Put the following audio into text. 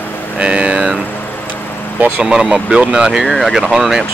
And plus I'm out of my building out here. I got a 100 amp